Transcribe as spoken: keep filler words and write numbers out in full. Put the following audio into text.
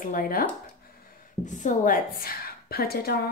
Light up. So let's put it on.